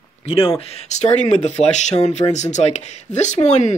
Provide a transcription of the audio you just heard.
You know, starting with the Fleshtone, for instance, like, this one